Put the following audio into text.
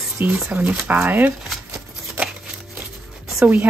C75. So we